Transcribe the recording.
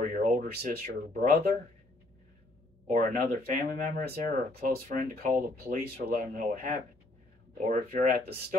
Your older sister or brother, or another family member is there, or a close friend to call the police or let them know what happened. Or if you're at the store.